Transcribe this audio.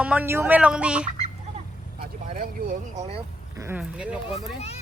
บังยูไม่ลงดี อาชิบหายแล้วอยู่เหรอออกแล้ว เงียบยกคนตัวนี้